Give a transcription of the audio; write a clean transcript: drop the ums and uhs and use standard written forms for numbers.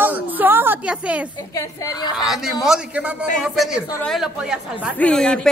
Sojo te haces. Es que en serio. Ah, ni modo, ¿y qué más vamos a pedir? Solo él lo podía salvar. Sí,